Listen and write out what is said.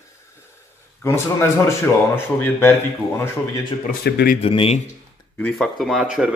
Ono se to nezhoršilo, ono šlo vidět Bertíku, ono šlo vidět, že prostě byly dny, kdy fakt to má červený.